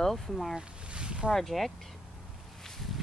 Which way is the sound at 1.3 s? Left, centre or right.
Centre.